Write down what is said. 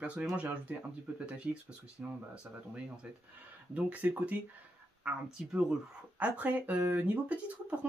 Personnellement, j'ai rajouté un petit peu de pâte à fixe parce que sinon bah, ça va tomber en fait. Donc c'est le côté un petit peu relou. Après, niveau petit truc par contre,